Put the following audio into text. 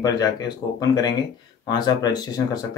पर जाके उसको ओपन करेंगे, वहाँ से आप रजिस्ट्रेशन कर सकते हैं।